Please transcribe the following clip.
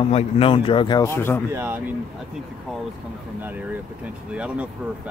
Like known drug house or something? Yeah, I mean, I think the car was coming from that area potentially. I don't know for a fact.